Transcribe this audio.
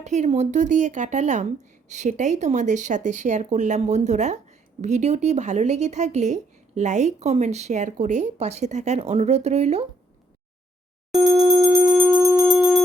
পাঠের মধ্য দিয়ে কাটালাম সেটাই তোমাদের সাথে শেয়ার করলাম বন্ধুরা। ভিডিওটি ভালো লেগে থাকলে like, comment, share করে পাশে থাকার অনুরোধ রইল।